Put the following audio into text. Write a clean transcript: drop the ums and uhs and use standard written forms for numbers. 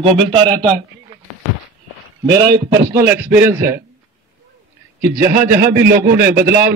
को मिलता रहता है। मेरा एक पर्सनल एक्सपीरियंस है कि जहां जहां भी लोगों ने बदलाव।